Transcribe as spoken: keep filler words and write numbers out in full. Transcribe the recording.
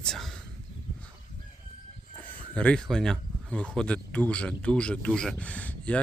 Рихлення виходить дуже-дуже-дуже.